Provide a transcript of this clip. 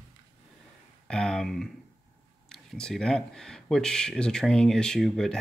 You can see that, which is a training issue, but